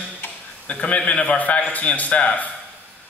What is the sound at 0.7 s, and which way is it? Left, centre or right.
A man's voice, left.